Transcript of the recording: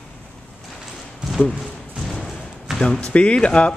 Boom. Don't speed up.